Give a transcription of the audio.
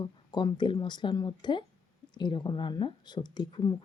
কম তেল মশলার মধ্যে এরকম রান্না সত্যি খুব।